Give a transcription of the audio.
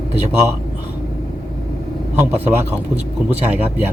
โดยเฉพาะ ห้องปัสสาวะของคุณผู้ชายครับอย่าง